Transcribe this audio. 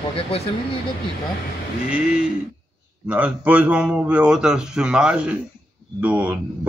Qualquer coisa você me liga aqui, tá? E nós depois vamos ver outras filmagens do.